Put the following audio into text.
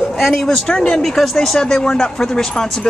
And he was turned in because they said they weren't up for the responsibility.